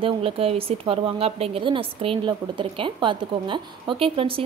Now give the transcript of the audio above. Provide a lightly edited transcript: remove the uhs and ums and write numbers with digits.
உங்களுக்கு விசிட் வருவாங்க அப்படிங்கிறது நான் ஸ்க்ரீனில் கொடுத்துருக்கேன், பார்த்துக்கோங்க. Okay friends.